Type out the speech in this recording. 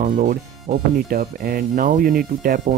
Download, open it up, and now you need to tap on.